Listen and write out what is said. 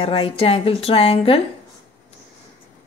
Right angle triangle.